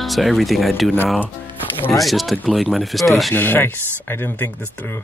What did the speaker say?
So everything I do now is just a glowing manifestation of that. Shice. I didn't think this through.